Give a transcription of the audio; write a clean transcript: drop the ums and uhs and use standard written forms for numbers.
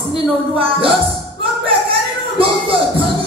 Nínú Olúwa. Yes. Gbogbo ẹ̀ka nínú mi. Gbogbo ẹ̀ka.